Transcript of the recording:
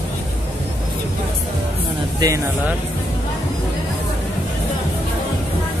Mana denalar.